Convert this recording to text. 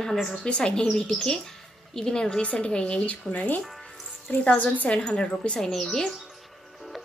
100 rupees అయినాయి వీటికి. ఇవి నేను రీసెంట్గా వేయించుకున్నవి. 3700 రూపీస్ అయినాయి ఇవి.